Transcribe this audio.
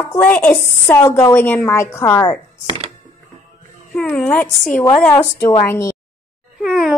Chocolate is so going in my cart. Let's see, what else do I need?